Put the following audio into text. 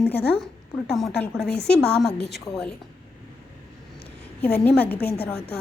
కదా, ఇప్పుడు టమోటాలు కూడా వేసి బాగా మగ్గించుకోవాలి. ఇవన్నీ మగ్గిపోయిన తర్వాత.